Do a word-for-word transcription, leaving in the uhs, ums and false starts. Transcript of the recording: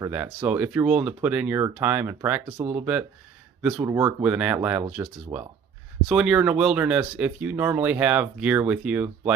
For that. So if you're willing to put in your time and practice a little bit, this would work with an atlatl just as well. So when you're in the wilderness, if you normally have gear with you, like